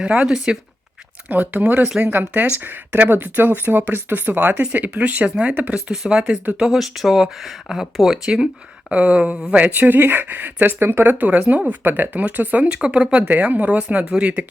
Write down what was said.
Градусів. От, тому рослинкам теж треба до цього всього пристосуватися. І плюс ще, знаєте, пристосуватись до того, що потім ввечері ця ж температура знову впаде, тому що сонечко пропаде, мороз на дворі такий.